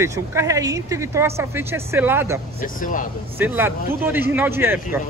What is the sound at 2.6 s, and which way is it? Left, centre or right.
Speech, left.